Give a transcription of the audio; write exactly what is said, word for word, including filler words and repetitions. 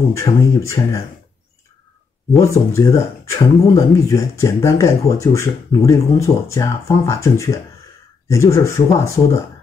成为有钱人。我总结的成功的秘诀，简单概括就是努力工作加方法正确，也就是俗话说的。